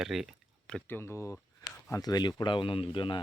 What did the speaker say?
ರೀ. ಪ್ರತಿಯೊಂದು ಹಂತದಲ್ಲಿ ಕೂಡ ಒಂದೊಂದು ವಿಡಿಯೋನ.